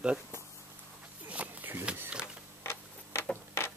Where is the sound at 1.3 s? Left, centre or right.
Right.